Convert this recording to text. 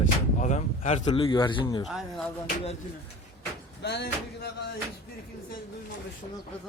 Adam her türlü güvercin diyor. Aynen adam güvercini. Benim bugüne kadar hiçbir kimse duymamış şunun kızı.